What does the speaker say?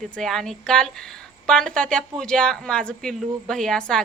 आहे. आणि काल पांडता त्या पूजा, माझं पिल्लू, भैया.